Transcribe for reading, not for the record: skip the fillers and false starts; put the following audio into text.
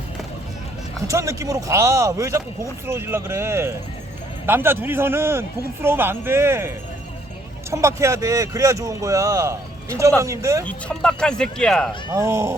부천 느낌으로 가. 왜 자꾸 고급스러워질라 그래? 남자 둘이서는 고급스러우면 안 돼. 천박해야 돼. 그래야 좋은 거야. 인정 형님들? 이 천박한 새끼야. 아우.